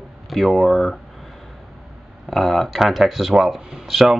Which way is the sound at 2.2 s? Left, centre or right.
Centre.